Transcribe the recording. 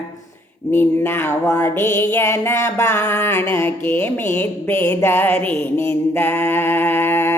ನಿನ್ನ ಒಡೆಯನ ಬಾಣಕ್ಕೆ ಮೆಬ್ಬೆದರಿನಿಂದ.